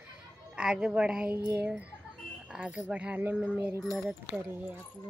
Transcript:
आगे बढ़ाइए, आगे बढ़ाने में मेरी मदद करिए आप लोग।